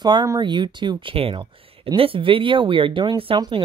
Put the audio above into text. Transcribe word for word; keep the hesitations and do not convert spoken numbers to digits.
Farmer YouTube channel. In this video, we are doing something.